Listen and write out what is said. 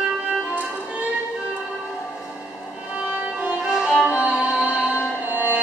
(no speech)